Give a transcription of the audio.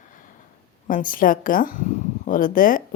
മനസ്സിലാക്കുക. വെറുതെ.